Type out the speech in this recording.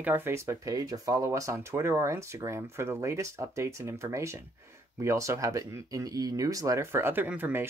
Our Facebook page or follow us on Twitter or Instagram for the latest updates and information. We also have an e-newsletter for other information.